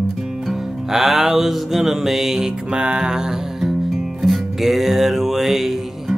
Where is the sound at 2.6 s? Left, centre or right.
Centre.